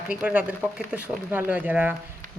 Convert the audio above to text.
চাকরি করে তাদের পক্ষে তো সবই ভালো হয়, যারা।